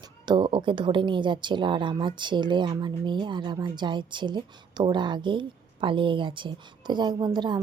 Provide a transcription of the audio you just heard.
তো ওকে ধরে নিয়ে যাচ্ছিলো। আর আমার ছেলে, আমার মেয়ে আর আমার জায়ের ছেলে, তো ওরা আগেই পালিয়ে গেছে। তো যাই হোক বন্ধুরা।